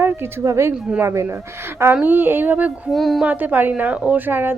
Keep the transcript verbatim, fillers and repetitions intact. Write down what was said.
আর কিছুভাবেই ঘুমাবে না। আমি এইভাবে ঘুমাতে পারি না, ও সারা।